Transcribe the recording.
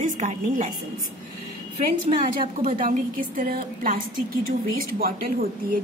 Gardening lessons. Friends, मैं आज आपको बताऊंगी कि किस तरह प्लास्टिक की जो वेस्ट बॉटल होती है।